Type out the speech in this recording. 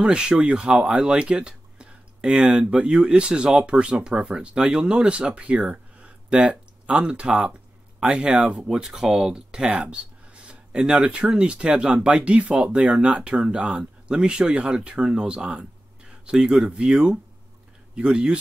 I'm going to show you how I like it, but this is all personal preference. Now you'll notice up here that on the top I have what's called tabs. And now to turn these tabs on, by default they are not turned on. Let me show you how to turn those on. So you go to View, you go to User